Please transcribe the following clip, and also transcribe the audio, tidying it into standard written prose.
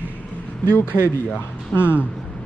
New Kelly 啊。嗯。